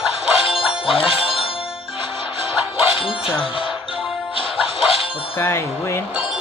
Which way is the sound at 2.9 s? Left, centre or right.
Left.